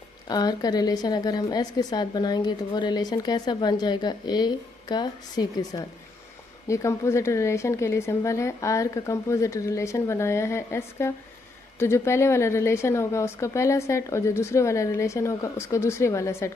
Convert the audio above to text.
Are का relation अगर हम एस के साथ बनाएंगे तो वो रिलेशन कैसा बन जाएगा, ए का सी के साथ। ये कंपोजिट रिलेशन के लिए सिंबल है। आर का कंपोजिट रिलेशन बनाया है एस का, तो जो पहले वाला रिलेशन होगा उसका पहला सेट और जो दूसरे वाला रिलेशन होगा उसका दूसरे वाला सेट।